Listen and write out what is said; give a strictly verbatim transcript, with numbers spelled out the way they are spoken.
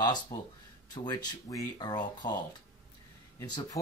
Gospel to which we are all called. In support